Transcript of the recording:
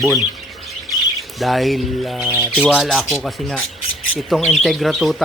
Dahil tiwala ako kasi nga itong Integra 2000.